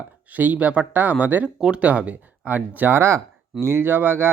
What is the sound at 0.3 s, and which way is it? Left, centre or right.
Speech, centre.